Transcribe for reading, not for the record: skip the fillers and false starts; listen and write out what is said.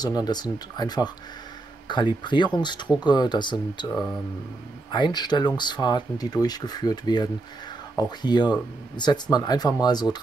Sondern das sind einfach Kalibrierungsdrucke, das sind Einstellungsfahrten, die durchgeführt werden. Auch hier setzt man einfach mal so